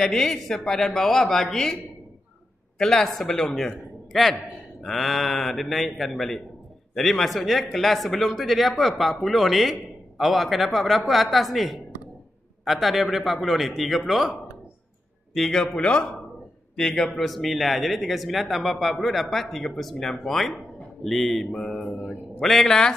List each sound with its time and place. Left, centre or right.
0.0 s speech: centre
2.8 s a man's voice: centre
15.3 s a man's voice: centre
15.7 s a man's voice: centre